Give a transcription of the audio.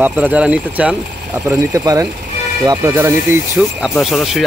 আপনারা যারা নিতে চান আপনারা নিতে পারেন। তো আপনারা যারা নিতে ইচ্ছুক আপনারা সরাসরি।